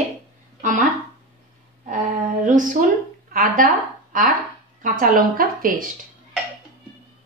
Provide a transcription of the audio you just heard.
আমার রসুন, আদা আর কাঁচা লঙ্কার পেস্ট।